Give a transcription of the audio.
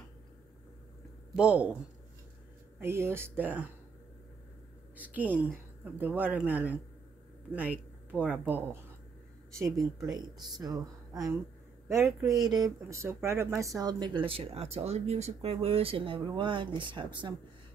Bowl. I use the skin of the watermelon like for a bowl, serving plate. So I'm very creative. I'm so proud of myself. Make a shout out to all of you subscribers and everyone. Let's have some.